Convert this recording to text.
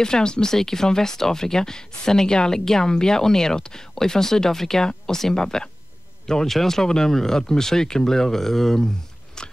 Är främst musik ifrån Västafrika, Senegal, Gambia och neråt och ifrån Sydafrika och Zimbabwe. Jag har en känsla av att musiken blir.